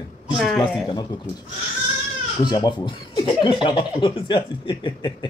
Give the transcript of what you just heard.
This is plastic and not cockroach. Ka o si agbafuo. Ka o si agbafuo.